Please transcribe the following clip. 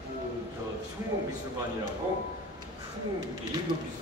성북미술관이라고 큰 1급 미술.